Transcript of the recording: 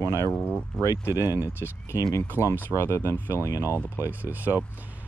When I raked it in, it just came in clumps rather than filling in all the places. So